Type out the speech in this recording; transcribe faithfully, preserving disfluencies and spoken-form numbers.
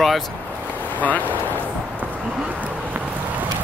Arrived. Right. Mm-hmm.